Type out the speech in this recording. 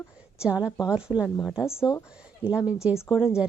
చాలా పవర్ఫుల్ అనమాట. సో ఇలా మేము చేసుకోవడం జరిగింది.